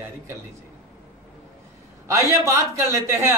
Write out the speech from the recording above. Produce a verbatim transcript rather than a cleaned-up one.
तैयारी कर लीजिएगा। आइए बात कर लेते हैं।